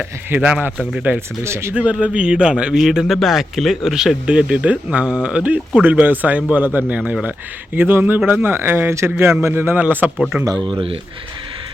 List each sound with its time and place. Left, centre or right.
0.3 s speech: right
0.8 s speech: right
1.5 s speech: right
1.7 s speech: right
4.4 s speech: centre
7.8 s speech: right
10.2 s speech: centre